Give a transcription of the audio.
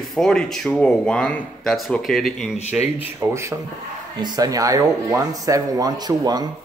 4201, that's located in Jade Ocean in Sunny Isle 17121.